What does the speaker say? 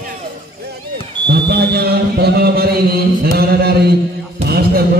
Nampaknya pada malam hari ini anak-anak dari Pastor.